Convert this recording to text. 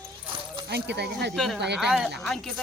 अंकिताच्या हळदी कुंकवाच्या टायमाला. अंकिता.